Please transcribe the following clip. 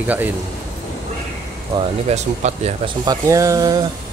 3 in. Wah, ini PS4 ya. PS4 nya.